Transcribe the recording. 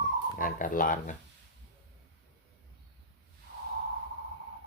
งานการลานนะ